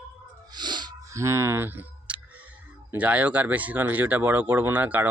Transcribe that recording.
যাই হোক, আর বেশিক্ষণ ভিডিওটা বড় করব না, কারণ।